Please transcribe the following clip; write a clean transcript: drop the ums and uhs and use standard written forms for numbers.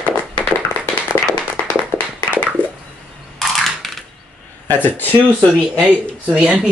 That's a 2, so the NPC.